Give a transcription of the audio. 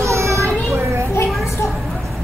Hey, stop.